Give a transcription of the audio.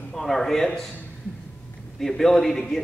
On our heads, the ability to get